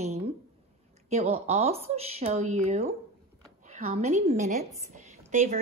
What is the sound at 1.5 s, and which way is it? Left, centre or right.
A woman's voice, right.